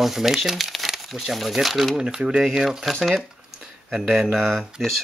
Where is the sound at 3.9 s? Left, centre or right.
Centre.